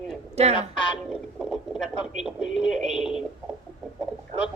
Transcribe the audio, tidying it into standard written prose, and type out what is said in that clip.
จ้ะ ตัวละพัน แล้วก็ไปซื้อไอ้ รถ